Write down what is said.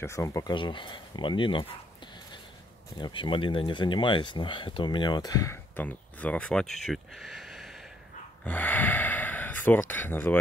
Сейчас вам покажу малину. Я вообще малиной не занимаюсь, но это у меня вот там заросла чуть-чуть. Сорт называется.